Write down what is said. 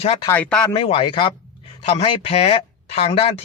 ชาติไทยต้านไม่ไหวครับทำให้แพ้ทางด้าน